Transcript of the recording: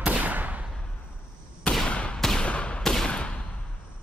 (no speech)